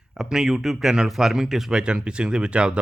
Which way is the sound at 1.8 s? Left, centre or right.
Centre.